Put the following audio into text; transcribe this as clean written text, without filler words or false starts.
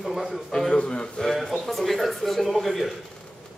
Informację dostałem Ja nie rozumiem. Od człowieka, któremu no mogę wierzyć.